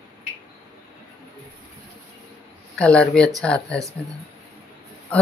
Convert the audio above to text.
Colour भी अच्छा आता है इसमें।